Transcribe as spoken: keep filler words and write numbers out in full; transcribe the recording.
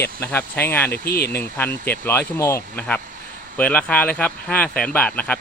นะครับ ใช้งานอยู่ที่ พันเจ็ดร้อย ชั่วโมงนะครับ เปิดราคาเลยครับ ห้าแสน บาทนะครับ